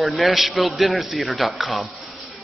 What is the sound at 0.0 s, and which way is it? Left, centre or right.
Speech, centre.